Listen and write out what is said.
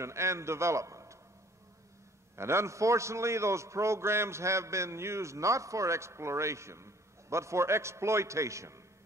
And development. And unfortunately, those programs have been used not for exploration, but for exploitation.